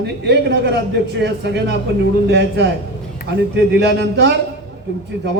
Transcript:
आणि एक नगराध्यक्ष या सगळ्यांना आपण निवडून द्यायचं आहे आणि ते दिल्यानंतर तुमची जबाबदारी.